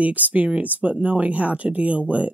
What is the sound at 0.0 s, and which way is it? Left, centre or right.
Speech, right.